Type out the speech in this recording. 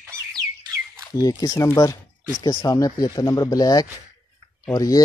ये 21 नंबर, इसके सामने 75 नंबर ब्लैक, और ये।